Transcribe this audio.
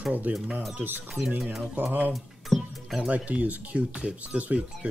Control the amount, just cleaning alcohol. I like to use Q-tips. This way you can